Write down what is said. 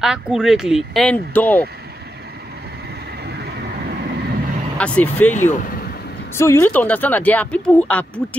Accurately end up as a failure. So you need to understand that there are people who are putting